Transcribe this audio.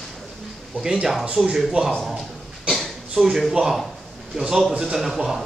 我跟你讲啊，数学不好哦，数学不好，有时候不是真的不好。